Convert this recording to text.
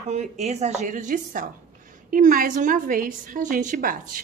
Com exagero de sal. E mais uma vez a gente bate.